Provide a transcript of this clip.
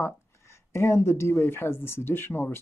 And the D wave has this additional